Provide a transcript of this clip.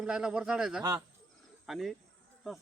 लागला वर चढायचा आणि.